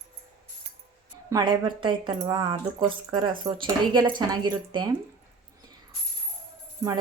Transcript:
ಮಳೆ ಬರ್ತಾಯಿತ್ತಲ್ವಾ, ಅದಕ್ಕೋಸ್ಕರ. ಸೊ ಚಳಿಗೆಲ್ಲ ಚೆನ್ನಾಗಿರುತ್ತೆ ಮಳೆ.